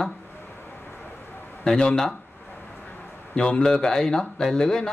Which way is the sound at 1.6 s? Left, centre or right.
Centre.